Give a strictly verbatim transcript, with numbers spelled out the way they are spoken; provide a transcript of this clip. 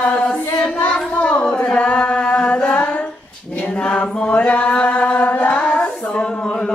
Y enamorada, y enamorada somos.